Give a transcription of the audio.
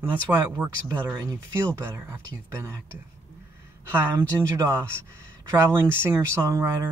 And that's why it works better and you feel better after you've been active. Hi, I'm Ginger Doss, traveling singer-songwriter.